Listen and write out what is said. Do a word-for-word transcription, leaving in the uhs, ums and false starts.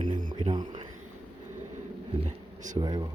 หนึ่งพี่น้อง นั่นเลยสวยบ่